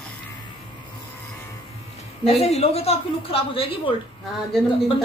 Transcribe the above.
ऐसे हिलोगे तो आपकी लुक खराब हो जाएगी बोल्ट। हाँ, जन्मदिन।